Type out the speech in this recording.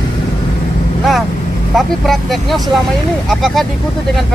Nah, tapi prakteknya selama ini apakah diikuti dengan